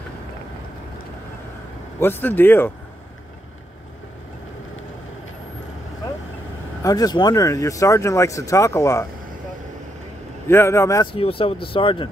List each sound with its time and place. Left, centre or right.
2.0 s speech: centre
6.8 s speech: centre
10.5 s speech: centre
11.1 s speech: left